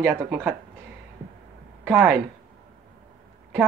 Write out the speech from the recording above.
Mondjátok meg, hát Kane.